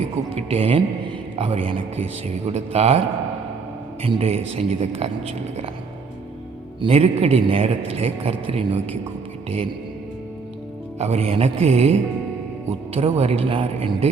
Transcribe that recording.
கூப்பிட்டேன், அவர் எனக்கு செவி கொடுத்தார் என்று சங்கீதக்காரன் சொல்லுகிறார். நெருக்கடி நேரத்தில் கர்த்தரை நோக்கி கூப்பிட்டேன், அவர் எனக்கு உத்தரவு அருளினார் என்று.